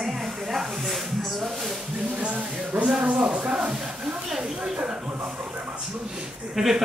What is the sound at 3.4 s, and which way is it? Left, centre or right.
Speech, right.